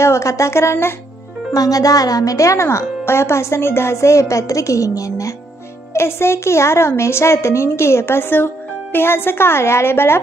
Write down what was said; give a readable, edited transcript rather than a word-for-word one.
ඔව කතා කරන්න. මං අද ආරාමයට යනවා. ඔයා පස්සේ නිදහසේ ඒ පැත්තට ගිහින් එන්න. එසේ කියා රොමේෂා එතනින් ගිය පසු විහංස කාර්යාලය බලා.